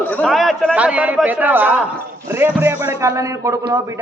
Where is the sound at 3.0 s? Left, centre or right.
Right.